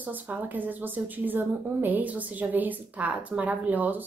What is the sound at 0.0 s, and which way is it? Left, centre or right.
A woman's voice, right.